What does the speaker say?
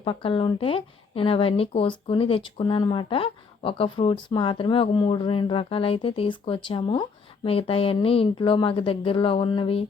పక్కన ఉంటే నేను అవన్నీ కోసుకుని తెచ్చుకున్నాను అనమాట. ఒక ఫ్రూట్స్ మాత్రమే ఒక 3-2 రకాలు అయితే తీసుకొచ్చాము. మిగతా అన్నీ ఇంట్లో మాకు దగ్గరలో ఉన్నవి.